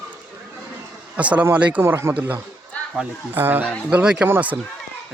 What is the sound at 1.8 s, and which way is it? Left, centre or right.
Speech, right.